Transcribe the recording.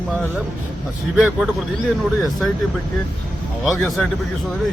CBI court ಕೊಡ್ತೀವಿ. ಇಲ್ಲಿ ನೋಡಿ, SIT ಬಗ್ಗೆ ಅವಾಗ SIT ಬಗ್ಗೆ ಸೋದಾಗ.